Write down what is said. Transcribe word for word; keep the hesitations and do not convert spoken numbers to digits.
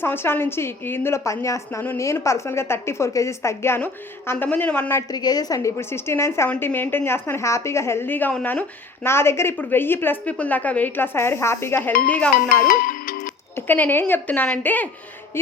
సంవత్సరాల నుంచి ఇందులో పనిచేస్తున్నాను. నేను పర్సనల్గా thirty four kgs తగ్గాను. అంతకుముందు నేను one not three kgs అండి. ఇప్పుడు sixty nine seventy maintain చేస్తున్నాను. హ్యాపీగా హెల్దీగా ఉన్నాను. నా దగ్గర ఇప్పుడు వెయ్యి ప్లస్ పీపుల్ దాకా వెయిట్ లాస్ అయ్యారు, హ్యాపీగా హెల్దీగా ఉన్నారు. ఇక్కడ నేనేం చెప్తున్నానంటే.